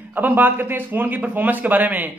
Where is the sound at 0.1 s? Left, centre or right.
Right.